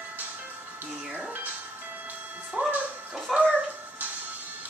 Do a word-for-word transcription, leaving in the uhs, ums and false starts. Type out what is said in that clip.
Here. Go forward. Go forward.